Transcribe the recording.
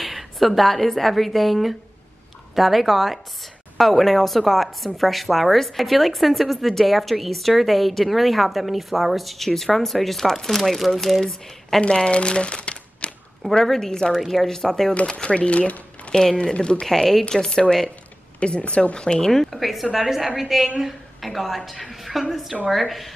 So that is everything that I got. Oh, and I also got some fresh flowers. I feel like since it was the day after Easter, they didn't really have that many flowers to choose from, so I just got some white roses and then whatever these are right here. I just thought they would look pretty in the bouquet just so it isn't so plain. Okay, so that is everything I got from the store.